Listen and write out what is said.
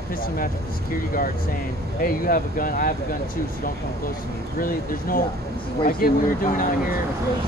Pissing match with the security guard saying, hey, you have a gun, I have a gun too, so don't come close to me. Really, there's no, I get what you're doing out here.